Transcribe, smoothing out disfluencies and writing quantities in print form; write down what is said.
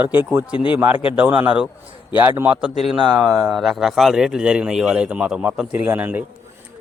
సరుకు ఎక్కువ వచ్చింది, మార్కెట్ డౌన్ అన్నారు. యార్డ్ మొత్తం తిరిగిన రకరకాల రేట్లు జరిగినాయి. ఇవాళ అయితే మాత్రం మొత్తం తిరిగానండి.